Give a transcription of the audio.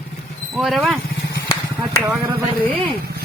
ಓರವ, ಮತ್ತೆ ಯಾವಾಗಾರ ಬರ್ರಿ.